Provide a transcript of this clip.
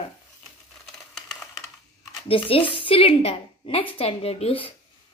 This is cylinder. Next I introduce.